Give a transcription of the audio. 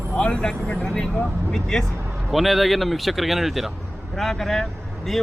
All document running with AC. ಕೊನೆಯದಾಗಿ ನಮ್ಮ ವೀಕ್ಷಕರಿಗೆ ಏನು ಹೇಳ್ತೀರಾ? ಗ್ರಾಹಕರೇ, ನೀವು.